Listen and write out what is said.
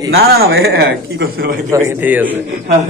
না না না ভাই, কি করতে ভাই, ঠিক আছে।